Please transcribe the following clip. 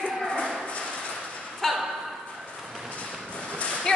Toe. Heel.